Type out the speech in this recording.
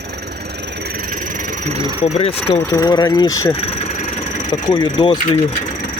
Побризкав того раніше такою дозою.